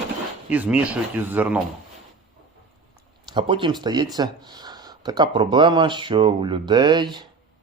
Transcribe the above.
і змішують із зерном. А потім стається така проблема, що у людей.